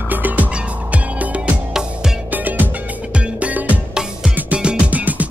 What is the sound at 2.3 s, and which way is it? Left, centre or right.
Music, right.